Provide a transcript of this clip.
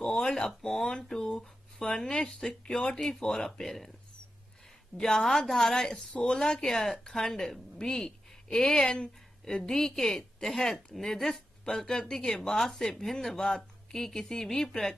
Called upon to furnish security for appearance. जहां धारा 16 के खंड B A and D के तहत निर्दिष्ट प्रकृति के वाद से भिन्न वाद की किसी भी।